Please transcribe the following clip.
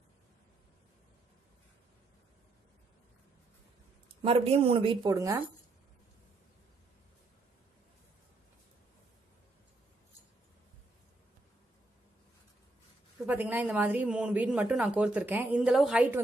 மறுபடியும் 3 பீட் போடுங்க. இப்போ பார்த்தீங்கன்னா இந்த மாதிரி 3 பீட் மட்டும் நான் கோர்த்துருக்கேன். இந்த அளவு ஹைட்.